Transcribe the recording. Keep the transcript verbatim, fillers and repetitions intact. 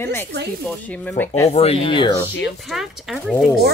Mimics people. She mimicked For over a year. She packed everything. Oh.